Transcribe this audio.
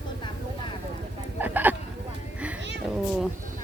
โอ้